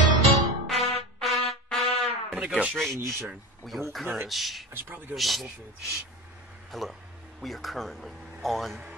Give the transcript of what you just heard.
I'm gonna go straight and U-turn. We are currently. I should probably go to the Whole Foods. Hello. We are currently on.